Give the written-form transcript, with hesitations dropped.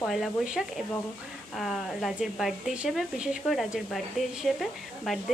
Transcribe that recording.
পয়লা বৈশাখ এবং রাজের বার্থডে হিসেবে, বিশেষ করে রাজের বার্থডে হিসেবে বার্থডে।